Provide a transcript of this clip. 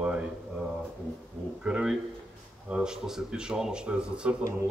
U krvi. Što se tiče ono što je zacrtano u